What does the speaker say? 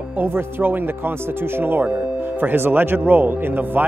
Overthrowing the constitutional order for his alleged role in the